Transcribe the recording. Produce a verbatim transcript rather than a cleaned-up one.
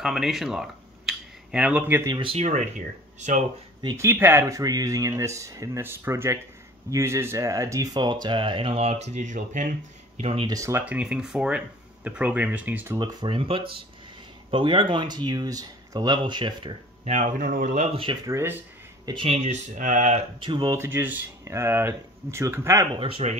Combination lock. And I'm looking at the receiver right here. So the keypad, which we're using in this in this project, uses a, a default uh, analog to digital pin. You don't need to select anything for it. The program just needs to look for inputs. But we are going to use the level shifter. Now, if you don't know what a level shifter is, it changes uh, two voltages uh, to a compatible, or sorry,